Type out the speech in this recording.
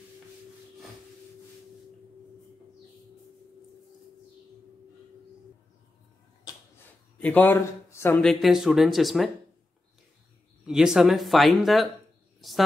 एक और सम देखते हैं स्टूडेंट्स इसमें। ये सम है find the sum.